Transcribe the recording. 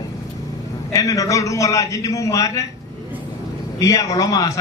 Emintodolu ng'ole ajo indimumu ate, iyia kulo Maasai.